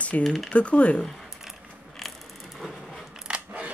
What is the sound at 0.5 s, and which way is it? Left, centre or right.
Speech, left.